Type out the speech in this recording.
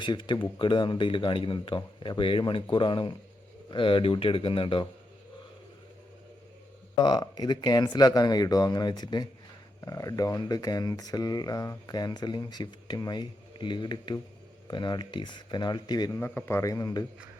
Shift booked പറഞ്ഞിട്ട് ഇതിൽ കാണിക്കുന്നുണ്ട് കേട്ടോ. അപ്പോൾ 7 മണിക്കൂറാണ് ഡ്യൂട്ടി എടുക്കുന്നത് കേട്ടോ. ഇത് ക്യാൻസലാക്കാൻ കഴിയും കേട്ടോ. അങ്ങനെ വെച്ചിട്ട് don't cancel, cancelling shift may lead to penalties, penalty വരുന്നൊക്കെ പറയുന്നുണ്ട്.